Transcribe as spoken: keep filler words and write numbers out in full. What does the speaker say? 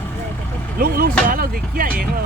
ลุงลุงเสือเราสิเคลียร์เองเรา